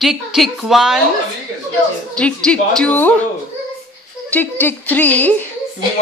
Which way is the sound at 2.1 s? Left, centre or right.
Centre.